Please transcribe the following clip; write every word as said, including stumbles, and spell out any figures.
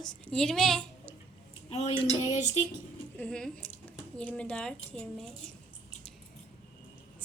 yirmi. Ama yirmiye geçtik. Hı hı. yirmi dört, yirmi beş.